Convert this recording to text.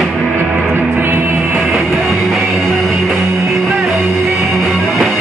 The difference between what we say and what we mean, what we say.